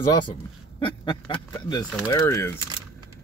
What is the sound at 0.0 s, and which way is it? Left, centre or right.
Speech, centre.